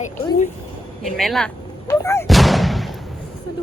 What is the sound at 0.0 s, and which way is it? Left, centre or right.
Speech, left.